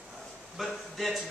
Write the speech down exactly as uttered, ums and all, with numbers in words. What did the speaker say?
But that's